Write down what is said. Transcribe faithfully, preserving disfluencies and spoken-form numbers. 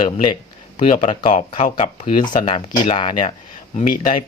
ริมเหล็ก เพื่อประกอบเข้ากับพื้นสนามกีฬาเนี่ยมิได้